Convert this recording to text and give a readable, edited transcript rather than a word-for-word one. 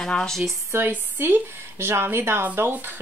Alors, j'ai ça ici. J'en ai dans d'autres.